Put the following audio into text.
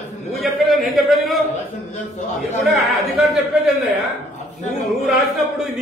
నువ్వు చెప్పేది నేను చెప్పేది నువ్వు ఎప్పుడే అధికారి చెప్పేది ఏందయ్యా? నువ్వు రాసినప్పుడు.